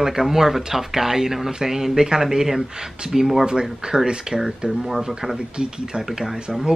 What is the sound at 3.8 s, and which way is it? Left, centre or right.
Speech, right.